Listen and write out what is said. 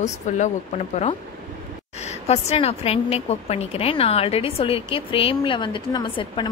Blouse ஃபுல்லாக work பண்ண போகிறோம். ஃபஸ்ட்டு நான் front neck work பண்ணிக்கிறேன். நான் ஆல்ரெடி சொல்லியிருக்கேன், ஃப்ரேமில் வந்துட்டு நம்ம செட் பண்ண.